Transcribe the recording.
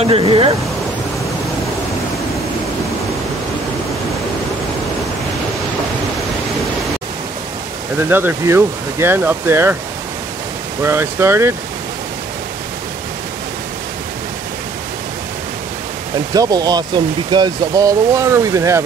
Under here. And another view, again, up there where I started. And double awesome because of all the water we've been having.